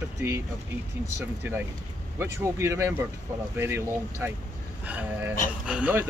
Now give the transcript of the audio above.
Day of 1879, which will be remembered for a very long time. The